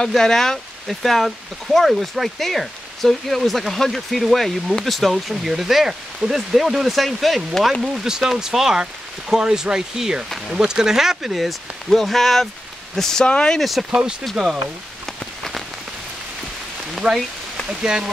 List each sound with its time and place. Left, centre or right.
0.0 s speech: centre
13.2 s speech: left
13.6 s speech: centre
15.1 s rain on surface: centre
17.0 s speech: right
17.6 s speech: centre